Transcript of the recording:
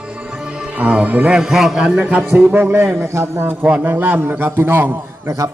อ้าวมือแรกพอกันนะครับ4 โมงแรกนะครับ นางฟอนนางล่ำนะครับ พี่น้องนะครับ